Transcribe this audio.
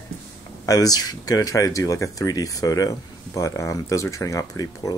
I was gonna try to do like a 3D photo, but those were turning out pretty poorly.